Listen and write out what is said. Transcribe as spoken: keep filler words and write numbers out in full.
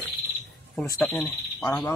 Full stepnya nih, parah banget.